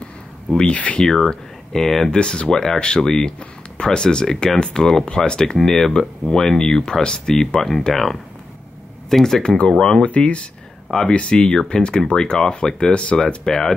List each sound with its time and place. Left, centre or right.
1.0 s speech: centre
5.6 s speech: centre
9.4 s speech: left
10.0 s speech: left
10.9 s speech: centre